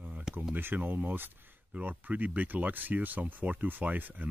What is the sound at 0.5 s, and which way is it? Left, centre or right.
Speech, right.